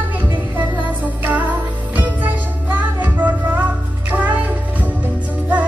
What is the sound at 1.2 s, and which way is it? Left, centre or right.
Music, right.